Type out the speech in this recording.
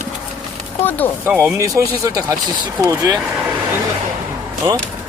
포도. 형 엄니 손 씻을 때 같이 씻고 오지? 어?